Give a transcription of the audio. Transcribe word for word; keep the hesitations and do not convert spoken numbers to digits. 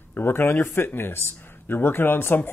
You're working on your fitness, you're working on some